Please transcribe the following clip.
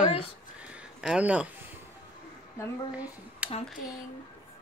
I don't know. Numbers, counting.